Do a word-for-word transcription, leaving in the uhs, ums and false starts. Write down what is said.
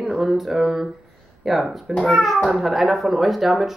Und ähm, ja, ich bin mal gespannt. Hat einer von euch damit